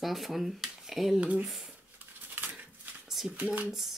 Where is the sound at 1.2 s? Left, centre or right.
Right.